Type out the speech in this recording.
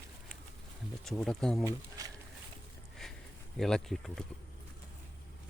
അതിന്റെ ചൂടൊക്കെ നമ്മൾ ഇളക്കിയിട്ട് കൊടുക്കും.